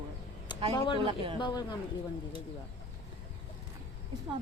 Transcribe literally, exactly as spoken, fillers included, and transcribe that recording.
Bawal, Kaya itulak yun. mag, bawal nga mag-iwan dito, di ba? It's not.